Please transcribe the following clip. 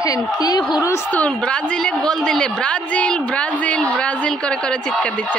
কি হুরুস্তুল, ব্রাজিলে গোল দিলে ব্রাজিল ব্রাজিল ব্রাজিল করে করে চিৎকার দিচ্ছে।